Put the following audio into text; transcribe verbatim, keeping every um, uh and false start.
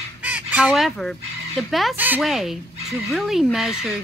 However, the best way to really measure